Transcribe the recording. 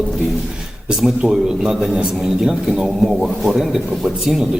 1 з метою надання земельної ділянки на умовах оренди пропорційно до